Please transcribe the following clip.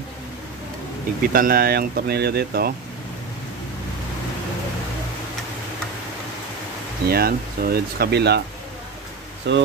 Higpitan na yung tornilyo dito. Ayan. So, yun sa kabila. So,